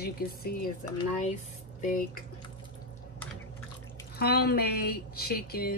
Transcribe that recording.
You can see it's a nice thick homemade chicken.